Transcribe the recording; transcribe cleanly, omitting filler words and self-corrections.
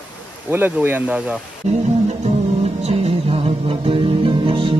ولګوئ اندازه.